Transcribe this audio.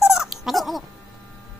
Lagi, lagi.